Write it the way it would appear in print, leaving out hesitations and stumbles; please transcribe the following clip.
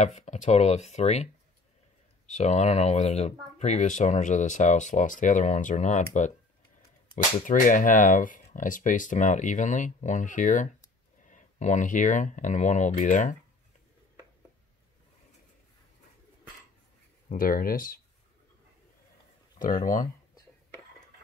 Have a total of 3. So I don't know whether the previous owners of this house lost the other ones or not, but with the 3 I have, I spaced them out evenly. One here, one here, and one will be there. There it is. Third one.